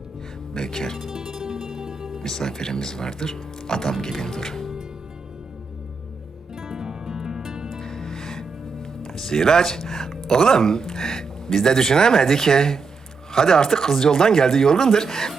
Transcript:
Bekir, misafirimiz vardır, adam gibi dur. Siraç, oğlum biz de düşünemedik ki. Hadi artık kız yoldan geldi, yorgundur.